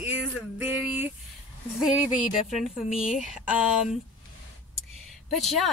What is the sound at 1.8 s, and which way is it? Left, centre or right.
Speech, centre.